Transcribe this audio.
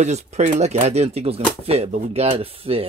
Which is pretty lucky. I didn't think it was going to fit, but we got it to fit.